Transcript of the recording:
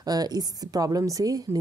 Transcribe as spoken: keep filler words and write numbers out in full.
इस प्रॉब्लम से।